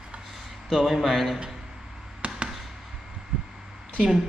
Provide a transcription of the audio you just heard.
ตัวใหม่ๆเนี่ย ที่มัน